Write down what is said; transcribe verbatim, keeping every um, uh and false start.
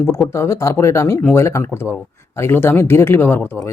Input করতে হবে, তারপরে এটা আমি মোবাইলে কানেক্ট করতে পারবো। আর এগুলোতে আমি ডিরেক্টলি ব্যবহার করতে পারবো।